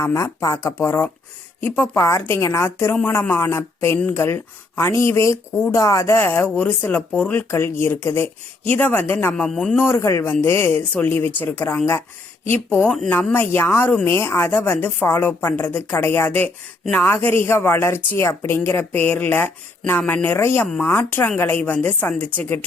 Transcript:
நாம் பார்க்க போகிறோம். இப்போ பார்த்தீங்கன்னா திருமணமான பெண்கள் அணியவே கூடாத ஒரு சில பொருட்கள் இருக்குது. இதை வந்து நம்ம முன்னோர்கள் வந்து சொல்லி வச்சிருக்கிறாங்க. இப்போ நம்ம யாருமே அதை வந்து ஃபாலோ பண்ணுறது கிடையாது. நாகரிக வளர்ச்சி அப்படிங்கிற பேரில் நாம் நிறைய மாற்றங்களை வந்து சந்திச்சுக்கிட்டு.